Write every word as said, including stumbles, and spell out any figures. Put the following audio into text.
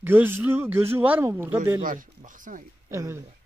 Gözlü gözü var mı burada belli. Göz var. Baksana. Evet. Var.